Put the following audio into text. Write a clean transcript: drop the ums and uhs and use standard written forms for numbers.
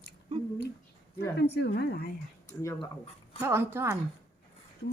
เป็นซื้อมาหลายอะ อย่าว่าเอา เขาอ่อนจ้อน